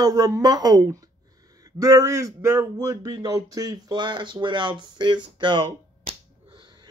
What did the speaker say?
Ramon. There would be no T-Flash without Cisco.